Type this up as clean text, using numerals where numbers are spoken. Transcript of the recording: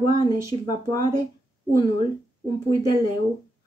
Vagoane și vapoare, unul, un pui de leu.